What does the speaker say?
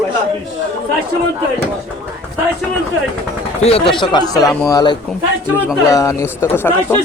450, 450। প্রিয় দর্শক, আসসালামু আলাইকুম। ইলিশ বাংলা নিউজ থেকে স্বাগত।